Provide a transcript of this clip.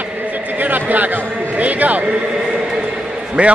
Use it to get up, Yago. There you go. Mere.